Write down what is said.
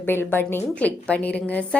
Bell பட்டனையும் click பண்ணிருங்க.